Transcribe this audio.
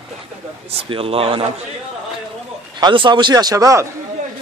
حسبي الله ونعم. حد صابوا شيء يا شباب؟